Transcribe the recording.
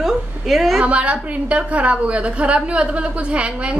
हमारा प्रिंटर खराब हो गया था, खराब नहीं हुआ था मतलब कुछ हैंग वैंग।